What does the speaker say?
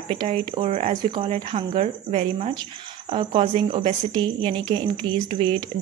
Appetite, or as we call it, hunger very much, causing obesity, यानी कि increased weight.